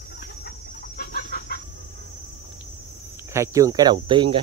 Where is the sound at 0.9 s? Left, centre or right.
Left.